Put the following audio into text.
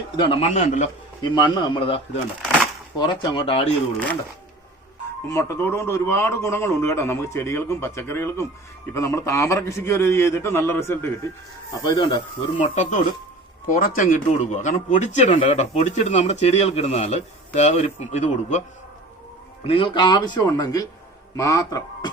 ഇതുണ്ടോ മണ്ണ് കണ്ടല്ലോ, ഈ മണ്ണ് നമ്മളിതാ ഇത് കണ്ടോ കുറച്ചങ്ങോട്ട് ആഡ് ചെയ്ത് കൊടുക്കുക കണ്ടോ. മുട്ടത്തോട് കൊണ്ട് ഒരുപാട് ഗുണങ്ങളുണ്ട് കേട്ടോ നമുക്ക് ചെടികൾക്കും പച്ചക്കറികൾക്കും. ഇപ്പം നമ്മൾ താമര കൃഷിക്ക് ഒരു ചെയ്തിട്ട് നല്ല റിസൾട്ട് കിട്ടി. അപ്പോൾ ഇത് കണ്ടോ, ഒരു മുട്ടത്തോട് കുറച്ചങ്ങ് ഇട്ട് കൊടുക്കുക. കാരണം പൊടിച്ചിടണ്ട കേട്ടോ, പൊടിച്ചിട്ട് നമ്മുടെ ചെടികൾക്ക് ഇടുന്നാൽ ഒരു ഇത് കൊടുക്കുക. നിങ്ങൾക്ക് ആവശ്യമുണ്ടെങ്കിൽ മാത്രം.